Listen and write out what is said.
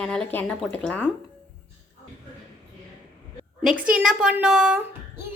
அளவுக்கு எண்ணெய் போட்டுக்கலாம். நெக்ஸ்ட் என்ன பண்ணணும்?